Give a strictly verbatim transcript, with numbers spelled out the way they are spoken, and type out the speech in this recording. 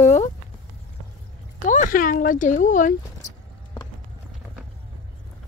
Có hàng là chịu rồi.